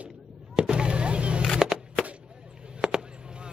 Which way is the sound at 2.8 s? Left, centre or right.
Right.